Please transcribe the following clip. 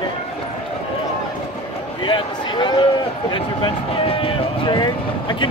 You have to see how that's your benchmark. You know, I can.